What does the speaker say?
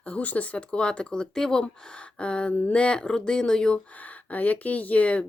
Гучно святкувати колективом, не родиною, який